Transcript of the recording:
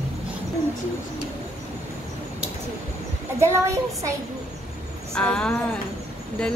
Ah, dalawa yung side. Ah.